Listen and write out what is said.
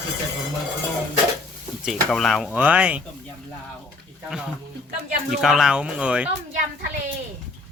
ใส่ปลาหมึกลง อีเจเกาเหลาเอ้ย ต้มยำลาว อีกเก้าเรา ต้มยำ อีเกาเหลามึงเอ้ย ต้มยำทะเล